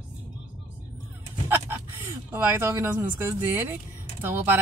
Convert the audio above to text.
O Wagner tá ouvindo as músicas dele. Então vou parar.